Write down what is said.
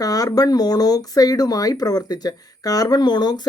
Carbon മോണോക്സൈഡുമായി പ്രവർത്തിച്ച്, carbon.